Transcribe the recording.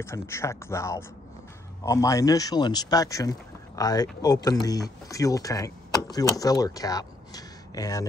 Check valve. On my initial inspection, I opened the fuel tank, fuel filler cap, and